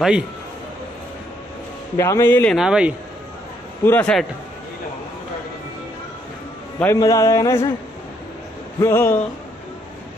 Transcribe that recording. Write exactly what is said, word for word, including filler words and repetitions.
भाई ब्याह में ये लेना है भाई पूरा सेट। भाई मज़ा आ जाएगा ना इसमें।